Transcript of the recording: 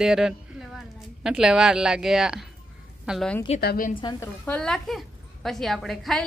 એટલે વાર લાગે. આ હાલો, અંકિતા બેન સંતરું ખોલ નાખે, પછી આપણે ખાઈ.